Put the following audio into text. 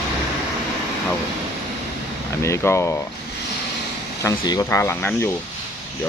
ครับผม อันนี้ก็ ช่างสีเขาทาหลังนั้นอยู่ เดี๋ยว